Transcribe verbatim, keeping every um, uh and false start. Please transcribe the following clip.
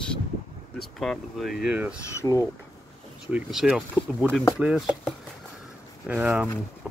This part of the uh, slope. So you can see I've put the wood in place. Um, I